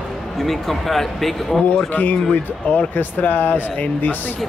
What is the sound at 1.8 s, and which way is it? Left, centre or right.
Speech, left.